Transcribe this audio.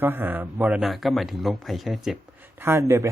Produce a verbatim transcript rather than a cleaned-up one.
ก็หามรณะก็หมายถึงโรคภัยแค่เจ็บ ถ้าเดินไป